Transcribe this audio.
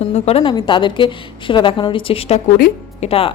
করেন, আমি তাদেরকে সেটা দেখানোরই চেষ্টা করি। এটা।